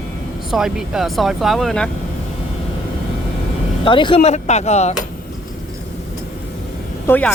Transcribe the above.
Soy flour นะ ตอนนี้ขึ้นมาตักตัวอย่าง